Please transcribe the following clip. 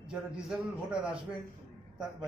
যারা disable voter আসবেন।